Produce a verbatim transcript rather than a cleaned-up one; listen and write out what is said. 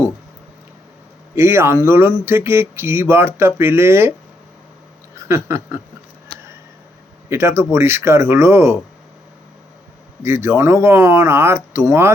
এই আন্দোলন থেকে কি বার্তা পেলে? এটা তো পরিষ্কার হলো যে জনগণ আর তোমার।